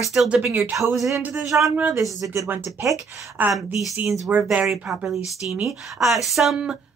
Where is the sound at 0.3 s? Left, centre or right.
Centre.